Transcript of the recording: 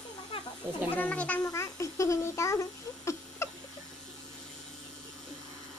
Gusto mo makita ang mukha? Dito.